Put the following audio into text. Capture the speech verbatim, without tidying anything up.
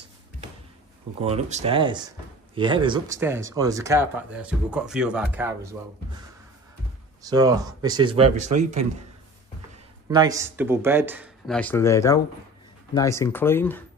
We're going upstairs. Yeah, there's upstairs. Oh, there's a car park there, so we've got a view of our car as well. So this is where we're sleeping. Nice double bed, nicely laid out, nice and clean.